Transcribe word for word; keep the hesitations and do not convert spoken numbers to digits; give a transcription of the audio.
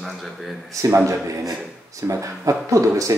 Mangia bene. Si mangia bene. Si mangia... Ma tu dove sei?